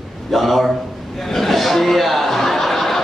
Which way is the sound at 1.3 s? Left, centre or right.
Centre.